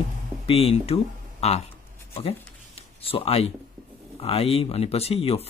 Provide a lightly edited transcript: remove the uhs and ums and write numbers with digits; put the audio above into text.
P into R. Okay, so I भनेपछि यो।